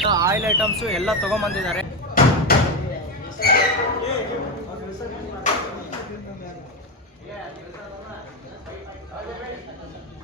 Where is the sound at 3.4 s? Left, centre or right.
Left.